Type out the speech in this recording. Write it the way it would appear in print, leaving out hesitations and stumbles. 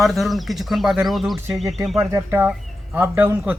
আর ধরুন কিছুক্ষণ বাদে রোদ উঠছে, যে টেম্পারেচারটা আপ ডাউন করছে।